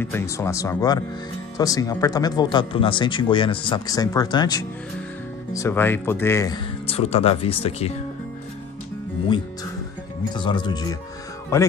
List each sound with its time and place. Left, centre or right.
0.0 s speech: centre
10.3 s speech: centre